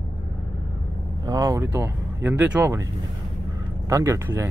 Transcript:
아, 우리 또 연대 조합원이십니다. 단결투쟁.